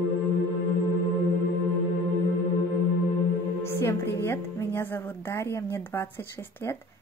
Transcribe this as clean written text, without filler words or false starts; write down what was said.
Всем привет! Меня зовут Дарья, мне 26 лет.